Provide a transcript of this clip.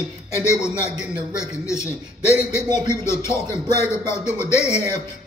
And they was not getting the recognition. They want people to talk and brag about them what they have.